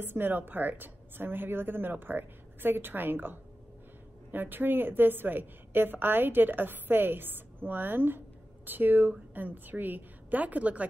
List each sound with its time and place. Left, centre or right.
0.0 s a woman's voice: right